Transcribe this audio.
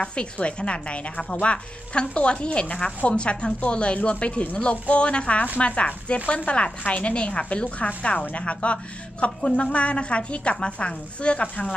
ราฟิกสวยขนาดไหนนะคะ เพราะว่าทั้งตัวที่เห็นนะคะ คมชัดทั้งตัวเลยรวมไปถึงโลโก้นะคะ มาจากเจเปิลตลาดไทยนั่นเองค่ะ เป็นลูกค้าเก่านะคะ ก็ขอบคุณมากๆนะคะ ที่กลับมาสั่งเสื้อกับทาง